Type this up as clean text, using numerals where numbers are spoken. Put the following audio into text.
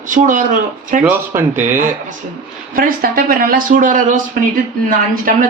சூடு வர friends. Roast பண்ணிட்டு. ஃப்ரெண்ட்ஸ், தட்டைப்பயிறு நல்லா சூடு வர ரோஸ்ட் பண்ணிட்டு இந்த 5 டம்ளர்.